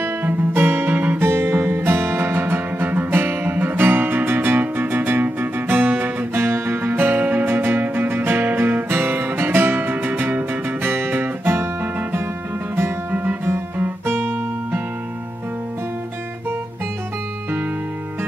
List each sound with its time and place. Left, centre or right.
0.2 s music: right
1.2 s music: right
13.1 s music: right
14.0 s guitar: right